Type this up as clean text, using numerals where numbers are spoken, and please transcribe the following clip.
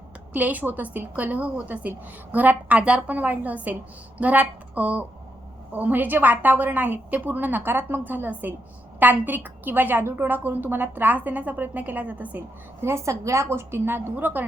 क्लेश होत असतील, कलह होत असेल, घरात आजारपण वाढलं असेल, घरात म्हणजे जे वातावरण आहे ते पूर्ण नकारात्मक झालं असेल, तांत्रिक किंवा जादूटोणा करून तुम्हाला त्रास देण्याचा प्रयत्न केला जात असेल, तर ह्या सगळ्या गोष्टींना दूर करण्यासाठी.